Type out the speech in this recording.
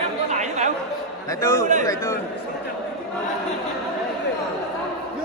Giải tư, giải tư.